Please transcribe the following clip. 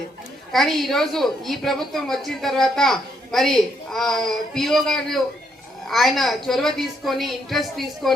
కానీ ఈరోజు ఈ ప్రభుత్వం వచ్చిన తర్వాత మరి పిఓ గారు ఆయన చొరవ తీసుకొని, ఇంట్రెస్ట్ తీసుకొని.